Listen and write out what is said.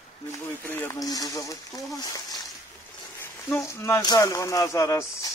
Не були приєднані до заводського. Ну, на жаль, вона зараз.